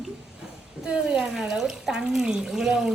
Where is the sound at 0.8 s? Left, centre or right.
Centre.